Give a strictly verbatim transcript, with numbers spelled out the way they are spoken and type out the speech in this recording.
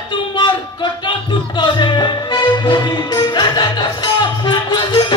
ତୁମର କଟ ଦୁଃଖରେ ମୁହିଁ ରାଜା ଦଶ।